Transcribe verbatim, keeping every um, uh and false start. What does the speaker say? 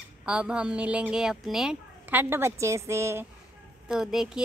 अब हम मिलेंगे अपने थर्ड बच्चे से। तो देखिए।